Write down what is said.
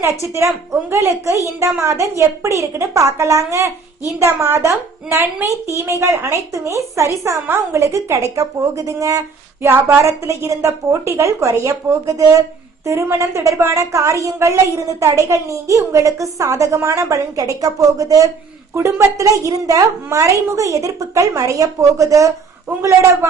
நட்சத்திரம் உங்களுக்கு இந்த மாதம் எப்படி இருக்குன்னு பார்க்கலாங்க. இந்த மாதம் நன்மை தீமைகள் அனைத்துமே சரிசமமா உங்களுக்கு கிடைக்க போகுதுங்க. வியாபாரத்துல இருந்த போட்டிகள் குறைய போகுது. திருமணம் தொடர்பான காரியங்கள்ல இருந்த தடைகள் நீங்கி உங்களுக்கு சாதகமான பலன் கிடைக்க போகுது. குடும்பத்துல இருந்த மறைமுக எதிர்ப்புகள் மறைய போகுது. உங்களோட